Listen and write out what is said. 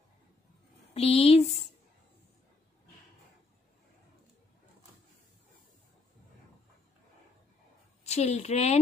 Please children.